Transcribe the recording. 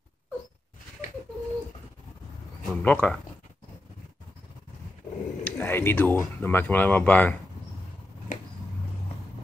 Een blokken. Nee, niet doen. Dan maak je me alleen maar bang.